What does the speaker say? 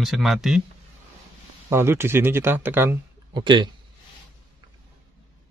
Mesin mati. Lalu di sini kita tekan OK.